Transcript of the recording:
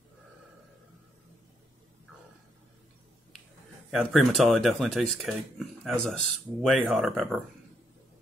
Yeah, the Primotalii definitely tastes cake. Has a way hotter pepper.